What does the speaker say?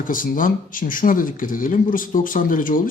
Arkasından şimdi şuna da dikkat edelim. Burası 90 derece olduğu